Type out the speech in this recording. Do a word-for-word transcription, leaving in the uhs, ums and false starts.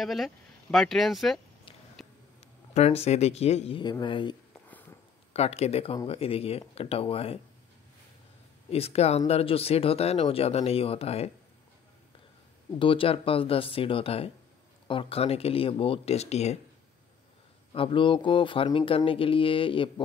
Available है by train से। Friends ये देखिए, ये मैं काट के दिखाऊंगा। ये देखिए कटा हुआ है। इसका अंदर जो सीड होता है ना वो ज़्यादा नहीं होता है, दो चार पाँच दस सीड होता है और खाने के लिए बहुत टेस्टी है। आप लोगों को फार्मिंग करने के लिए ये।